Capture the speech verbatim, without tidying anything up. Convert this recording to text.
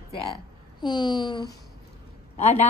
Hmm.